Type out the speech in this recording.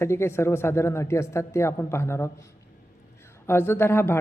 काही सर्वसाधारण अटी असतात, ते आपण पाहणार आहोत. अर्जदार हा भारत.